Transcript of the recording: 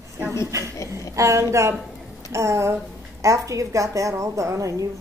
Yeah. And after you've got that all done and you've